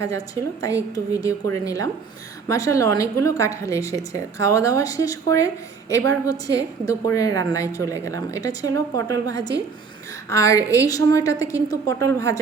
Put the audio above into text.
যাচ্ছিল, তাই একটু ভিডিও করে নিলাম। মাশাআল্লাহ অনেকগুলো কাঁঠাল এসেছে। খাওয়া দাওয়া শেষ করে এবার হচ্ছে দুপুরের রান্নায় চলে গেলাম। এটা ছিল পটল ভাজি। আর এই সময়টাতে কিন্তু পটল ভাজা।